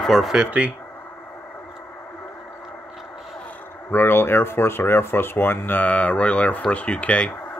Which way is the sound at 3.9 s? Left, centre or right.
Left.